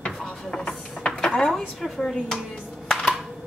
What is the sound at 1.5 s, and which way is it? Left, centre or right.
Speech, centre.